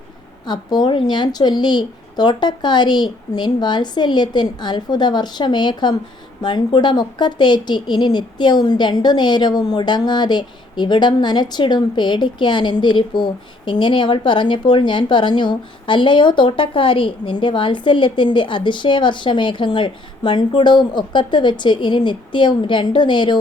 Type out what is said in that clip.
അപ്പോൾ ഞാൻ ചൊല്ലി, തോട്ടക്കാരീ, നിൻ വാത്സല്യത്തിൻ അത്ഭുതവർഷമേഘം മൺകുടമൊക്കത്തേറ്റി ഇനി നിത്യവും രണ്ടു നേരവും മുടങ്ങാതെ ഇവിടം നനച്ചിടും, പേടിക്കാനെന്തിരിപ്പു. ഇങ്ങനെ അവൾ പറഞ്ഞപ്പോൾ ഞാൻ പറഞ്ഞു, അല്ലയോ തോട്ടക്കാരി, നിന്റെ വാത്സല്യത്തിന്റെ അതിശയവർഷമേഘങ്ങൾ മൺകുടവും ഒക്കത്ത് വെച്ച് ഇനി നിത്യവും രണ്ടു നേരവും.